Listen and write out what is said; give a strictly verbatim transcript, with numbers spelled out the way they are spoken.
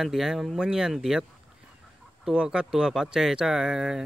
Ntiav muab nyiaj ntiav tua koj tuag pov tseg tso.